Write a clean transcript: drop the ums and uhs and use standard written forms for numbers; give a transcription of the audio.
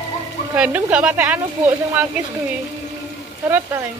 Gandum gak patek anu, Bu, sing malkis kuwi. Seret paling.